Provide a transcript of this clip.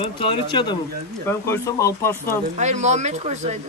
Ben tarihçi adamım. Ben koysam Alparslan. Hayır, Muhammed koysaydı.